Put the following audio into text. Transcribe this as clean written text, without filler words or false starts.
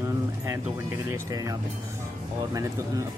है 2 घंटे के लिए स्टे है यहाँ पे। और मैंने तो।